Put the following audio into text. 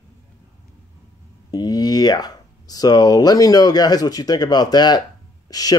Yeah. So let me know, guys, what you think about that. Ship.